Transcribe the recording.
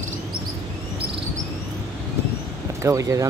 Acá voy llegando.